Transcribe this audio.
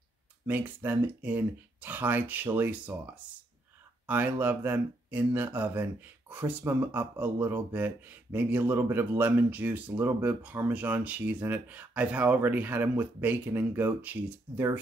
makes them in Thai chili sauce. I love them in the oven. Crisp them up a little bit, maybe a little bit of lemon juice, a little bit of Parmesan cheese in it. I've already had them with bacon and goat cheese. They're